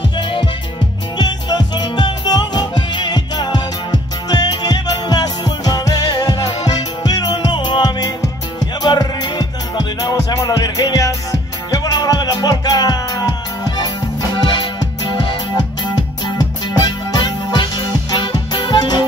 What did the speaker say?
Ya está soltando gotitas, te llevan las polvaderas, pero no a mí, chaparrita. Continuamos, se llaman las Virginias. Llegó la hora de la polca.